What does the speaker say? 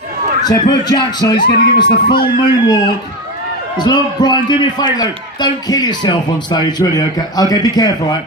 So put Jackson on, he's going to give us the full moonwalk. As long, Brian, do me a favour though, don't kill yourself on stage, really, okay? Okay, be careful, right?